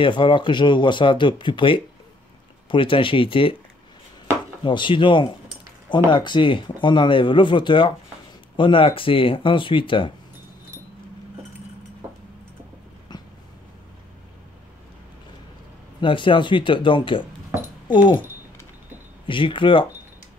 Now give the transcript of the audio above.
Il va falloir que je vois ça de plus près pour l'étanchéité. Alors sinon, on a accès, on enlève le flotteur, on a accès ensuite donc au gicleur.